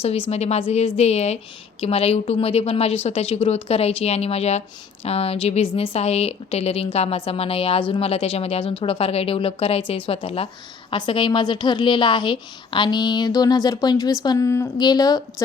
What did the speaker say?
2026मध्ये माझं हेच ध्येय आहे की मला यूट्यूबमध्ये पण माझी स्वतःची ग्रोथ करायची आणि माझ्या जे बिझनेस आहे टेलरिंग कामाचा म्हणा, या अजून मला त्याच्यामध्ये अजून थोडंफार काही डेव्हलप करायचं आहे स्वतःला, असं काही माझं ठरलेलं आहे. आणि 2025 पण गेलं.